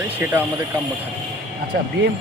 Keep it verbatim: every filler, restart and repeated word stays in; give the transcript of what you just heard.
সেটা আমাদের কাম্য থাকবে। আচ্ছা, বিএনপি।